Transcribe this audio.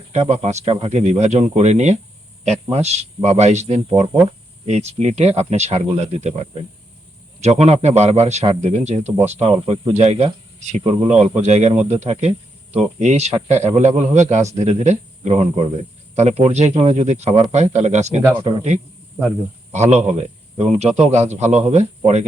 একটা বা পাঁচটা ভাগে বিভাজন করে নিয়ে 1 মাস বা 22 দিন পর পর এই স্প্লিটে আপনি সারগুলো দিতে পারবেন। যখন আপনি বারবার সার দেবেন, যেহেতু বস্তা অল্প একটু জায়গা, শিকড়গুলো অল্প জায়গার মধ্যে থাকে, তো এই সারটা অ্যাভেলেবল হবে, গাছ ধীরে ধীরে গ্রহণ করবে। তাহলে পর্যায়ক্রমে যদি খাবার পায় তাহলে গাছ কিন্তু অটোমেটিক বাড়বে, ভালো হবে এবং যত গাছ ভালো হবে পরে।